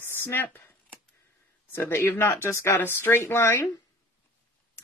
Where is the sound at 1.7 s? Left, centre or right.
Left.